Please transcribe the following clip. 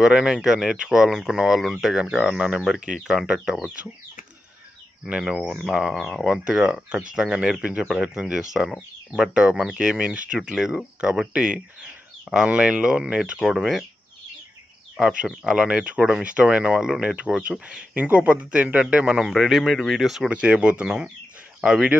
ఎవరైనా ఇంకా నేర్చుకోవాలనుకున్న వాళ్ళు ఉంటే కనుక నా నెంబర్కి కాంటాక్ట్ అవ్వచ్చు. నేను నా వంతుగా ఖచ్చితంగా నేర్పించే ప్రయత్నం చేస్తాను. బట్ మనకి ఏమి ఇన్స్టిట్యూట్ లేదు కాబట్టి ఆన్లైన్లో నేర్చుకోవడమే ఆప్షన్. అలా నేర్చుకోవడం ఇష్టమైన వాళ్ళు నేర్చుకోవచ్చు. ఇంకో పద్ధతి ఏంటంటే మనం రెడీమేడ్ వీడియోస్ కూడా చేయబోతున్నాం. ఆ వీడియో.